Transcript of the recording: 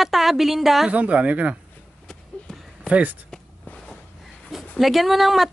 Mata, Belinda. Das umdrehen, ja genau. Fest. Lagyan mo ng mata.